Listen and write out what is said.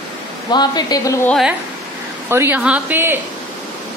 वहाँ पे टेबल वो है और यहाँ पे।